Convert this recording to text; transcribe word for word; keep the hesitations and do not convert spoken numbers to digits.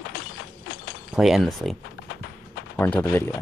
Play endlessly. Or until the video ends.